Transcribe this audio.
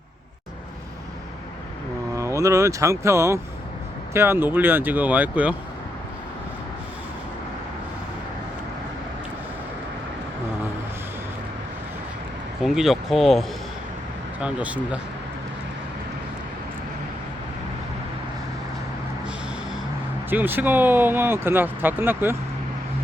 오늘은 장평 태안 노블리안 지금 와 있고요. 공기 좋고 참 좋습니다. 지금 시공은 다 끝났고요.